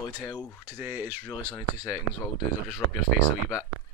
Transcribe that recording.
Tell today it's really sunny. 2 seconds. What I'll do is I'll just rub your face a wee bit.